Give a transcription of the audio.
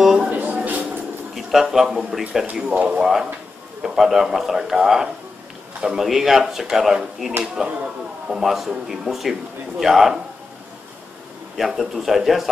Kita telah memberikan himbauan kepada masyarakat dan mengingat sekarang ini telah memasuki musim hujan, yang tentu saja.